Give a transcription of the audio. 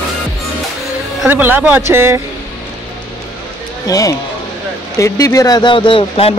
அது இப்போ லாபம் ஆச்சே. ஏன் டெட்டி பியர் ஏதாவது பிளான்?